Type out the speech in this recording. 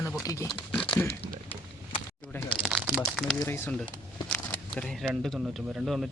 ഒന്ന് പൊക്കിക്കേ. ഇവിടെ ബസ്മതി റൈസ് ഉണ്ട്. എത്ര? 2.99, 2.